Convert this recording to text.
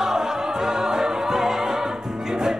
You could.